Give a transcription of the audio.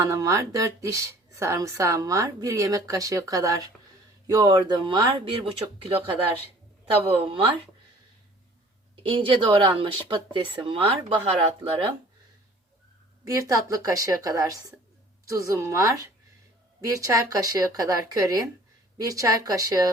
Var. 4 diş sarımsağım var. 1 yemek kaşığı kadar yoğurdum var. 1,5 kilo kadar tavuğum var. İnce doğranmış patatesim var. Baharatlarım. 1 tatlı kaşığı kadar tuzum var. 1 çay kaşığı kadar körim. 1 çay kaşığı.